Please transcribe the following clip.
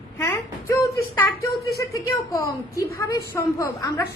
হ্যাঁ, 34, তার 34-এর থেকেও কম। কিভাবে সম্ভব? আমরা।